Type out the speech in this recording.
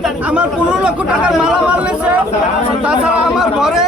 আমার 15 লক্ষ টাকার মালামাল নিয়েছে। তাছাড়া আমার ঘরে।